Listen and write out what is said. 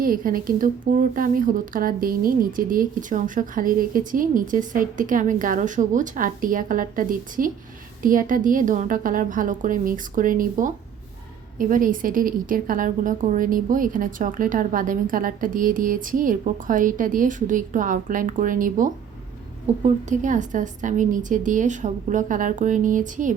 এখানে কিন্তু পুরোটা আমি হলুদ কালার দেইনি, নিচে দিয়ে কিছু অংশ খালি রেখেছি। নিচের সাইড থেকে আমি গাঢ় সবুজ আর টিয়া কালারটা দিচ্ছি। টিয়াটা দিয়ে দোনোটা কালার ভালো করে মিক্স করে নিব। এবার এই সাইডের ইটের কালারগুলো করে নিব। এখানে চকলেট আর বাদামি কালারটা দিয়ে দিয়েছি। এরপর খয়েরিটা দিয়ে শুধু একটু আউটলাইন করে নিব। উপর থেকে আস্তে আস্তে আমি নিচে দিয়ে সবগুলো কালার করে নিয়েছি।